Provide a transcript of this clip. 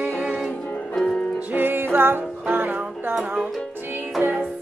Jesus. Jesus.